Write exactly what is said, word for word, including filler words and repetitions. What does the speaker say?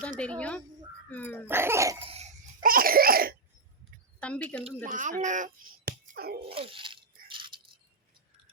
தான் தெரியும். ம். தம்பிக்கு வந்து இந்த ட்ரெஸ் தான்.